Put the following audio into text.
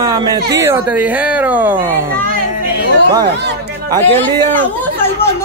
Metido, te dijeron. Vaya, aquel día.